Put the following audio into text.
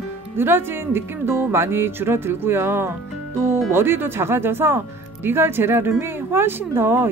늘어진 느낌도 많이 줄어들고요. 또 머리도 작아져서 리갈 제라륨이 훨씬 더